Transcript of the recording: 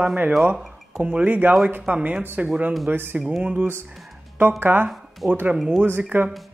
Melhor, como ligar o equipamento segurando 2 segundos, tocar outra música.